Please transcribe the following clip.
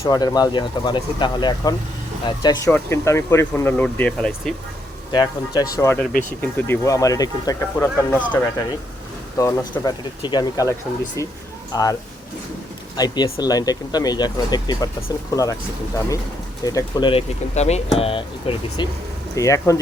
ওয়াটের মাল যেহেতু বানাইছি, তাহলে এখন 400 ওয়াট কিন্তু আমি পরিপূর্ণ লোড দিয়ে ফেলাইছি। তো এখন 400 ওয়াটের বেশি কিন্তু দিব। আমার এটা কিন্তু একটা পুরাতন নষ্ট ব্যাটারি, তো নষ্ট ব্যাটারির থেকে আমি কালেকশন দিছি। আর আইপিএস এর লাইনটা কিন্তু আমি এই যে এখনো দেখতেই পারতেছেন খোলা রাখছি কিন্তু আমি, তো এটা খুলে রেখে কিন্তু আমি ই করে দিছি। তো এখন।